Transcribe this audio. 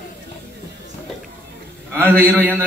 Vamos a seguir oyendo.